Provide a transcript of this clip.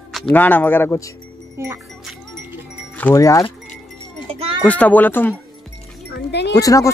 गाना वगैरह कुछ? ना। बोल यार, कुछ तो बोलो तुम, कुछ ना कुछ।